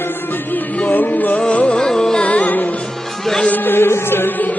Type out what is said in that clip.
Vallahi beni çekmez.